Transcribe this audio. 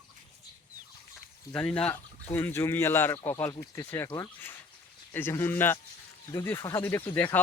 জানি না কোন জমিওয়ালার কপাল পুড়তেছে এখন। এই যে মুন্না, যদিও শশা দুইটা একটু দেখাও।